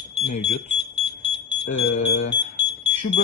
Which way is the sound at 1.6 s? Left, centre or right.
Left.